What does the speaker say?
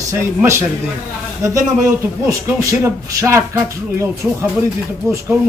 مشر دی، د ده نه به یو تپوس کوو، صرف شارټ کټ یو څو خبرې دي تپوس کوو.